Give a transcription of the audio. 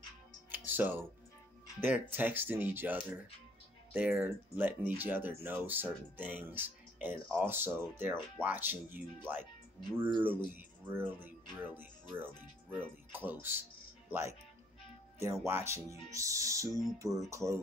So they're texting each other. They're letting each other know certain things. And also they're watching you like really, really, really, really, really close. Like they're watching you super close.